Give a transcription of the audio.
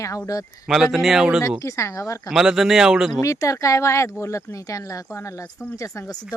आवडत? मला तर नाही आवडत भाऊ. नक्की सांगा बरं का. मला तर नाही आवडत भाऊ. मी तर काय वायात बोलत नाही त्यांना कोणालाच, तुमच्या संग सुद्धा.